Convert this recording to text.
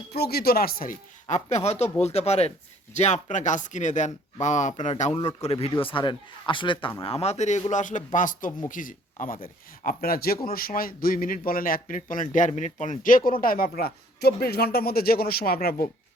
প্রকৃত নার্সারি। আপনি হয়তো বলতে পারেন যে আপনারা গাছ কিনে দেন বা আপনারা ডাউনলোড করে ভিডিও ছাড়েন, আসলে তা নয়। আমাদের এগুলো আসলে বাস্তবমুখী। আমাদের আপনারা যে কোনো সময় 2 মিনিট বলেন, 1 মিনিট বলেন, 1.5 মিনিট বলেন, যে কোনো টাইম আপনারা 24 ঘন্টার মধ্যে যে কোনো সময় আপনারা।